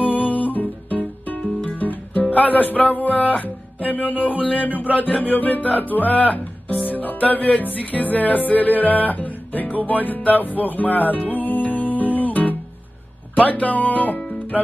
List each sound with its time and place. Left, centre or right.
0.0 s music: left
5.9 s speech: left
6.9 s music: left